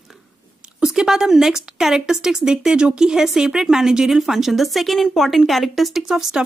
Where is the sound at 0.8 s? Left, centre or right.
Centre.